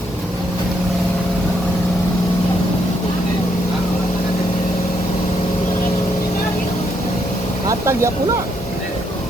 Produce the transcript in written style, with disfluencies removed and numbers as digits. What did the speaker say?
Hatag ya pula.